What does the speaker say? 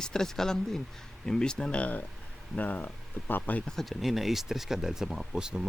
Stress ka lang din. Imbis na nagpapahinga ka dyan, eh, na-stress ka dahil sa mga post ng